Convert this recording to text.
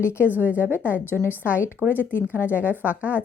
Leakage হয়ে যাবে, তার জন্য সাইড করে যে তিনখানা জায়গায় ফাঁকা।